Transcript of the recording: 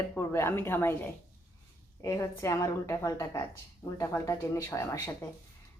পড়বে, আমি ঘামাই যাই। এই হচ্ছে আমার উল্টাপাল্টা কাজ, উল্টাপাল্টা জিনিস হয় আমার সাথে।